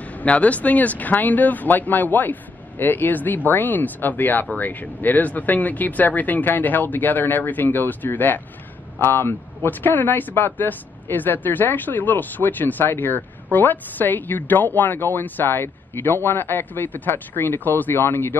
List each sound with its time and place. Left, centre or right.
0.0 s speech: left
9.0 s speech: left